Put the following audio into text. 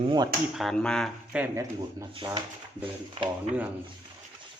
งวดที่ผ่านมาแต้มแอดหลุดนะครับ เดินต่อเนื่อง